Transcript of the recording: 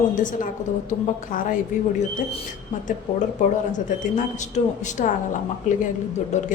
ಒಂದೇ ಸಲ ಹಾಕೋದು ತುಂಬ ಖಾರ ಹೆವಿ ಹೊಡೆಯುತ್ತೆ ಮತ್ತು ಪೌಡರ್ ಪೌಡರ್ ಅನಿಸುತ್ತೆ, ತಿನ್ನೋಕಷ್ಟು ಇಷ್ಟ ಆಗಲ್ಲ ಮಕ್ಕಳಿಗೆ ಆಗಲಿ ದೊಡ್ಡವ್ರಿಗೆ.